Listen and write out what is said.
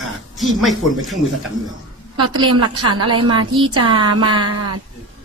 หากที่ไม่ควรเป็นเครื่องมือทางการเมือง เราเตรียมหลักฐานอะไรมาที่จะมา